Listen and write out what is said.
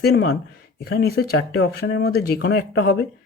এর মান এখানে নিশ্চয়ই চারটে অপশানের মধ্যে যে কোনো একটা হবে।